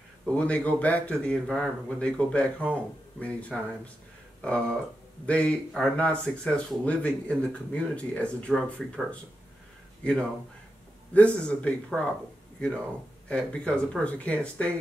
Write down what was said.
But when they go back to the environment, when they go back home many times, they are not successful living in the community as a drug-free person. You know, this is a big problem, you know, because a person can't stay.